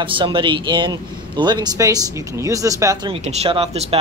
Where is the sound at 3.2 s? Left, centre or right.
Right.